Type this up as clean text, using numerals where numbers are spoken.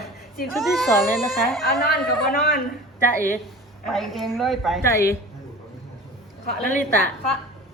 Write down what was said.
ชุดที่สองเลยนะคะ เอานอนกับบ่นอน จ้าเอ๋ ไปเองเลยไป จ้าเอ๋ เคาะ ลลิตะ เคาะ